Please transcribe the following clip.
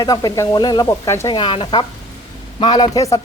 ต้องเป็นกังวลเรื่องระบบการใช้งานนะครับ มาเรา test.